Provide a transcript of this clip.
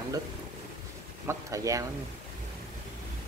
Đứt, mất thời gian lắm.